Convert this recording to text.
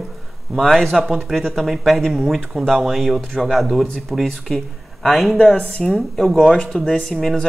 Mas a Ponte Preta também perde muito com o Dauan e outros jogadores, e por isso que ainda assim eu gosto desse menos.